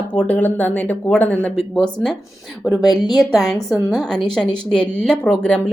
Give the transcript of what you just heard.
സപ്പോർട്ടുകളും തന്ന് എന്റെ കൂടെ നിന്ന ബിഗ് ബോസിന് ഒരു വലിയ thanks എന്ന് അനീഷിന്റെ എല്ലാ പ്രോഗ്രാമിലും.